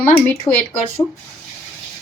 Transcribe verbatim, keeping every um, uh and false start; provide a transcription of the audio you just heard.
એમાં મીઠું એડ કરશું.